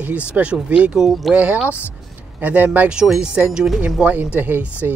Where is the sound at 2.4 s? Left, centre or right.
Right.